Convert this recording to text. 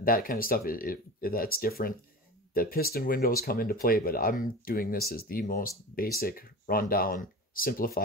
That kind of stuff, that's different. The piston windows come into play, but I'm doing this as the most basic rundown, simplified.